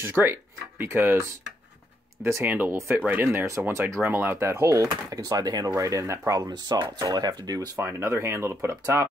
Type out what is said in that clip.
Which is great, because this handle will fit right in there, so once I Dremel out that hole, I can slide the handle right in, and that problem is solved. So all I have to do is find another handle to put up top.